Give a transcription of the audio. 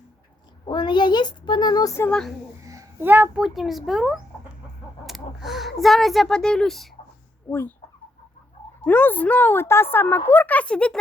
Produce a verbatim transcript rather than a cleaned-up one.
Вон яєць понаносила. Я потім зберу. Зараз я подивлюсь. Ой. Ну, знову та сама курка сидить.